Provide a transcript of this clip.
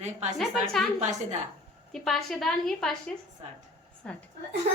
नाही, 560. पण छान. 510. ती 510 आणि ही 560. 60.